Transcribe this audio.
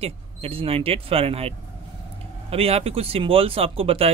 Okay, that is 98 Fahrenheit. अभी यहाँ पे कुछ सिंबल्स आपको बताए।